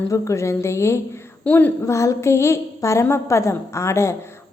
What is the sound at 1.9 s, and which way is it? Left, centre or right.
A woman's voice, left.